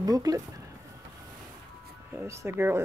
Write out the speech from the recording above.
Booklet. There's the girl.